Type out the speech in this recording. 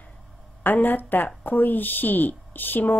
あなた恋しい下。